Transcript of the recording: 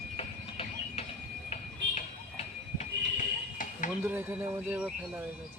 বন্ধুরা, এখানে আমাদের এবার ফেলা হয়ে গেছে।